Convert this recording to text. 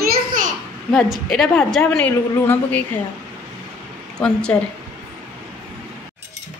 ଏଇଟା ଭାଜା ହବନି, ଲୁଣ ପକେଇ ଖାଇବା କଞ୍ଚାରେ।